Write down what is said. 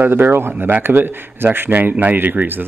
Side of the barrel and the back of it is actually 90 degrees.